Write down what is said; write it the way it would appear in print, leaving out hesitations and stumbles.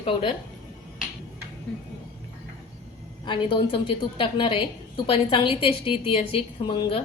Powder आणि 2 चमचे तूप टाकणार आहे. तुपाने चांगली टेस्टी येते अशी खमंग.